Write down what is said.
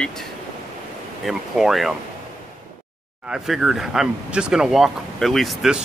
Emporium. I figured I'm just gonna walk at least this